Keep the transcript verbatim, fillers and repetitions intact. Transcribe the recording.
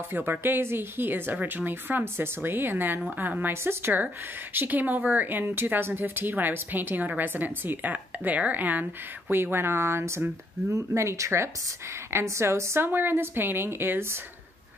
Alfio Borghese, he is originally from Sicily, and then uh, my sister, she came over in two thousand fifteen when I was painting on a residency uh, there, and we went on some many trips. And so somewhere in this painting is